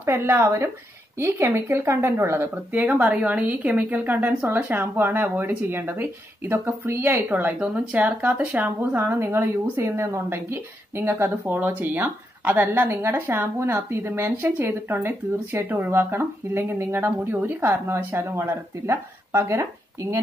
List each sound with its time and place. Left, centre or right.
0.0 s speech: right